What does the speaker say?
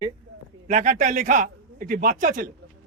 প্ল্যাকার্ডটায় লেখা একটি বাচ্চা ছেলে।